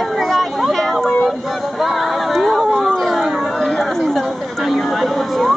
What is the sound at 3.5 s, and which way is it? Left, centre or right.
Chatter, centre.